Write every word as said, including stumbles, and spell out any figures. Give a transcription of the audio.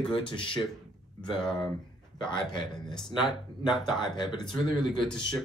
Good to ship the, um, the iPad in this. Not, not the iPad, but it's really, really good to ship.